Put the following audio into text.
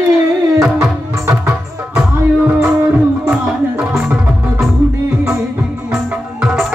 ആയോരു.